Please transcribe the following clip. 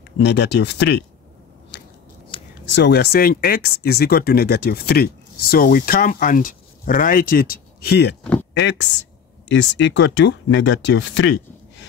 Negative 3. So we are saying x is equal to negative 3. So we come and write it here. X is equal to negative 3.